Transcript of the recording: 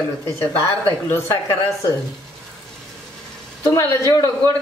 त्याच्यात अर्धा किलो साखर असेल. तुम्हाला जेवढं गोड.